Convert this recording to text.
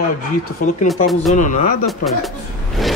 Maldito, falou que não tava usando nada, pai.